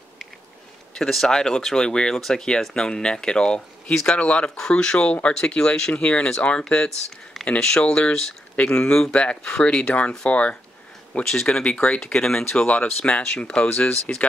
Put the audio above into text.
To the side, it looks really weird. It looks like he has no neck at all. He's got a lot of crucial articulation here in his armpits and his shoulders. They can move back pretty darn far, which is going to be great to get him into a lot of smashing poses. He's got